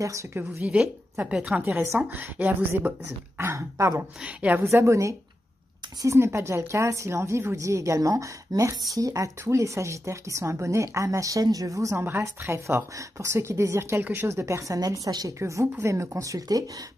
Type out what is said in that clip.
Ce que vous vivez, ça peut être intéressant, et à vous abonner. Si ce n'est pas déjà le cas, si l'envie vous dit également, merci à tous les Sagittaires qui sont abonnés à ma chaîne, je vous embrasse très fort. Pour ceux qui désirent quelque chose de personnel, sachez que vous pouvez me consulter.